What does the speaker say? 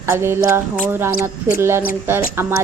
आलेलो आहो. रानात फिरल्यानंतर आम्हाला.